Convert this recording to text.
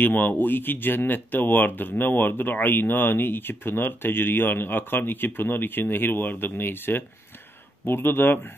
O iki cennette vardır. Ne vardır? Aynani iki pınar, tecriyani akan iki pınar, iki nehir vardır neyse. Burada da.